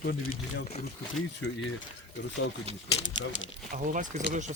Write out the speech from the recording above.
Ніхто не відміняв Руську трійцю і русалку Дністрову, правда? А Головацький залишив.